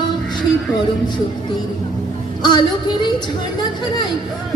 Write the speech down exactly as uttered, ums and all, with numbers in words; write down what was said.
সেই পরম শক্তির আলোকের এই ঝর্ণাধারায়।